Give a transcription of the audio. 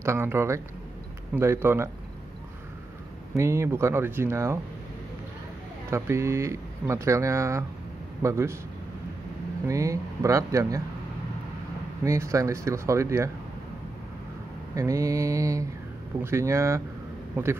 Tangan Rolex Daytona. Ini bukan original, tapi materialnya bagus. Ini berat jamnya. Ini stainless steel solid ya. Ini fungsinya multi.